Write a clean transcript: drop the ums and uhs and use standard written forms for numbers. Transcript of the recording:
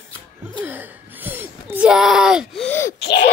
Yeah.